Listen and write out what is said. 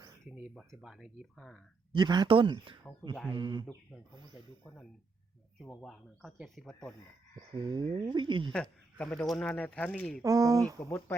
ที่นี่บัตรบาทใน25 25ต้น ของผู้ใหญ่ อืม ดุกหนึ่งของผู้ใหญ่ดุกคนนั้นที่ว่างๆนั่นเขา70กว่าต้นน่ะ โอ้โห แต่ไม่โดนนะในแถวนี้ อ๋อ ตรงนี้ก็หมดไป